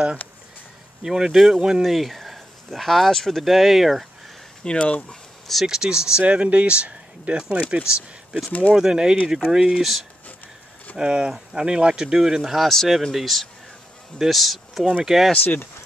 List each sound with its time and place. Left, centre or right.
1.0 s speech: centre
1.8 s speech: centre
4.6 s speech: left
5.7 s speech: centre
6.2 s speech: right
8.5 s speech: left
8.7 s speech: centre
9.8 s speech: centre
11.0 s speech: right; by 15.3 s centre
15.4 s speech: left